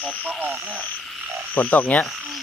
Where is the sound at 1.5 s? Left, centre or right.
Left.